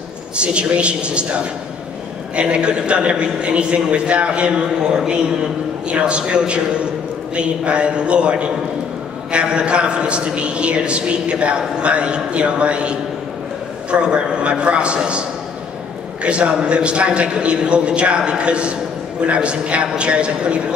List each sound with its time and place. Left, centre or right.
0.4 s a man's voice: right
2.3 s a man's voice: right